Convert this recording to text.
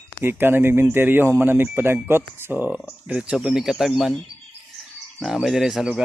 Gikan na mig minteryo, human na mig padagkot. So diretso pa mig Katagman. Na may dire sa lugar.